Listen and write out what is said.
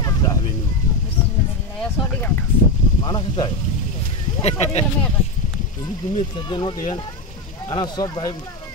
4 saac habeenimo. Bismillah, yaa soo dhiga? Macnaha ka tahay. Yaa soo dhiga lama yaqaan. Idinka meydka haddii noo dhigeen, anaa soo baxay.